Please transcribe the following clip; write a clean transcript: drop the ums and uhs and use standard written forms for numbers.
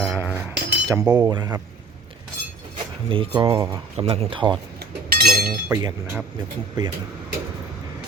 จัมโบ้นะครับ อันนี้ก็กำลังถอด ลงเปลี่ยนนะครับ เดี๋ยวผมเปลี่ยน